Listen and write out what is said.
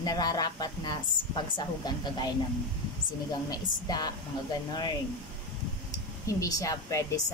Nararapat na pagsahugan kagaya ng sinigang na isda, mga ganon. Hindi siya pwede sa